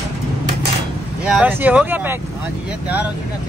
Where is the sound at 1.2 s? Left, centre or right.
Centre.